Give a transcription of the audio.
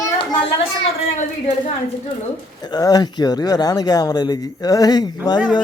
നല്ല വശം മാത്രമേ ഞങ്ങൾ വീഡിയോയിൽ കാണിച്ചിട്ടുള്ളൂ. കേറി വരാണ് ക്യാമറയിലേക്ക്. ഏയ്, മതി.